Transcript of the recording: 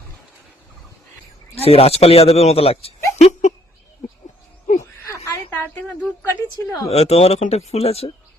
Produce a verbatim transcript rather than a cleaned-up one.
সেই রাজপাল যাদবের মতো লাগছে। আরে তার তো ধূপকাঠি ছিল। তোমার ওখানটা ফুল আছে।